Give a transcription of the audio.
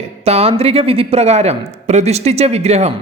താന്ത്രിക വിധിപ്രകാരം പ്രതിഷ്ഠിച്ച വിഗ്രഹം.